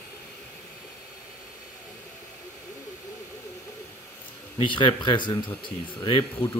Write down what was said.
Nicht repräsentativ,